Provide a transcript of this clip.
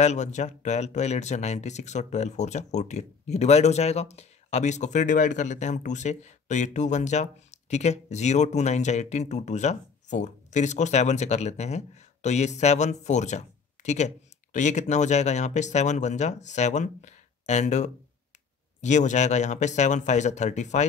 12 1 जा 12, 12 8 जा 96 और 12 4 जा 48, ये डिवाइड हो जाएगा। अभी इसको फिर डिवाइड कर लेते हैं हम 2 से, तो ये 2 1 जा, ठीक है, 0 2 9 जा 18, 2 2 जा 4। फिर इसको 7 से कर लेते हैं तो ये 7 4 जा, ठीक है, तो ये कितना हो जाएगा यहाँ पे 7 1 जा 7 एंड ये हो जाएगा यहाँ पे 7 5 जा 35।